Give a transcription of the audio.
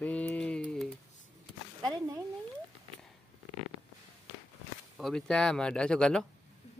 अरे नहीं, नहीं। ओ बेटा, मारे डासो घालो।